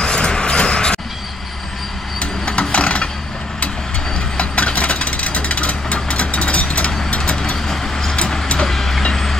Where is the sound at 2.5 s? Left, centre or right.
Left.